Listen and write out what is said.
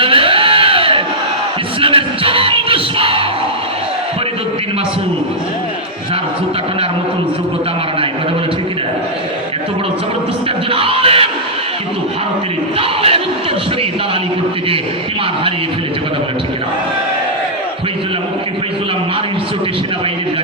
ইসলামের চরম দুশমন ফরিদউদ্দিন মাসুদ, যার জুতা টানার মতন যোগ্যতা আমার নাই, কথা বলে ঠিক না? এত বড় জবরদস্ত একজন আলেম, কিন্তু ভারতের দালালের উত্তরসূরি দালালি করতে গিয়ে ইমান হারিয়ে ফেলেছে, কথা বলে ঠিক না? ফৈজুল্লাহ মুফতি ফৈজুল্লাহ মারির চোটে সেনাবাহিনীর।